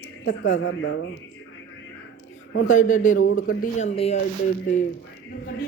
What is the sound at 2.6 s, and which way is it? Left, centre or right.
Speech, left.